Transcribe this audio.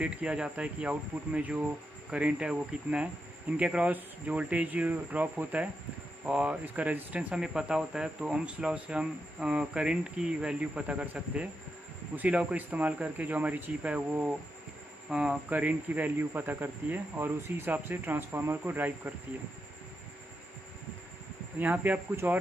किया जाता है कि आउटपुट में जो करंट है वो कितना है। इनके अक्रॉस जो वोल्टेज ड्रॉप होता है और इसका रेजिस्टेंस हमें पता होता है, तो ओम्स लॉ से हम करंट की वैल्यू पता कर सकते हैं। उसी लॉ को इस्तेमाल करके जो हमारी चिप है वो करंट की वैल्यू पता करती है और उसी हिसाब से ट्रांसफार्मर को ड्राइव करती है। यहाँ पे आप कुछ और।